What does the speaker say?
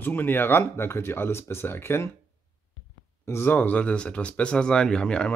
Zoome näher ran, dann könnt ihr alles besser erkennen. So, sollte das etwas besser sein. Wir haben hier einmal